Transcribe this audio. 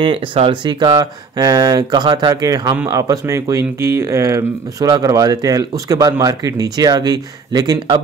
सालसी का कहा था कि हम आपस में कोई इनकी सुलह करवा देते हैं। उसके बाद मार्केट नीचे आ गई, लेकिन अब।